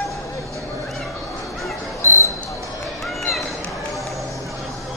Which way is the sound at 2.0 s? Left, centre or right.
Right.